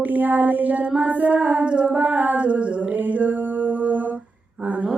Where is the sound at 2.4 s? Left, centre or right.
Right.